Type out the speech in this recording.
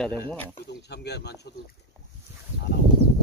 해야 되는구나. 교동 참게만 쳐도 다 나오고.